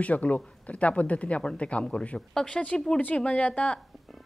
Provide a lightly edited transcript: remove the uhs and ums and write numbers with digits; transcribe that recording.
शकलो तर त्या पद्धतीने आपण ते काम करू शकतो. पक्षाची पुढची म्हणजे आता.